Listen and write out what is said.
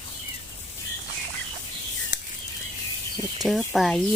เจอป๋า